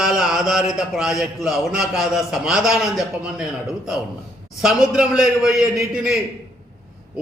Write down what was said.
ఆధారిత ప్రాజెక్టులు అవునా కాదా సమాధానం చెప్పమని నేను అడుగుతా ఉన్నా. సముద్రం లేకపోయే నీటిని.